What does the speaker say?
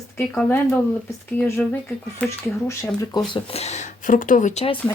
Лепестки календули, лепестки ежевики, кусочки груші, абрикосу, фруктовий чай.